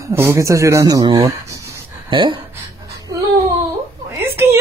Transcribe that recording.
¿Por qué estás llorando, mi amor? ¿Eh? No, es que ya.